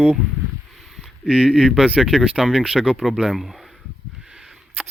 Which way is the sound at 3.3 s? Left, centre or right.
Centre.